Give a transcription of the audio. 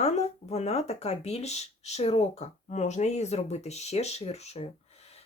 Вона така більш широка, можна її зробити ще ширшою.